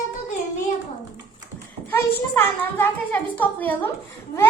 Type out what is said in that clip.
Da düğme yapalım. Hayır, şimdi slime'larımızı arkadaşlar biz toplayalım ve